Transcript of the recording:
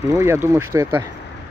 Ну, я думаю, что это.